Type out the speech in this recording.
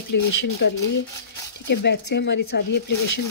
Application कर ली है, ठीक है। बैक से हमारी सारी एप्लीकेशन।